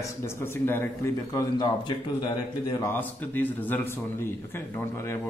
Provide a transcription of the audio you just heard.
Discussing directly because in the objectives directly they will ask these results only. Okay, don't worry about.